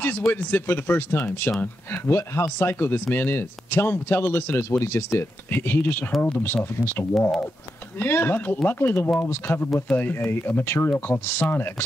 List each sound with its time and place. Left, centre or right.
0.3 s speech: left